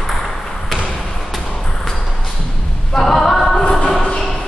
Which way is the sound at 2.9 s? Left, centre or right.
Centre.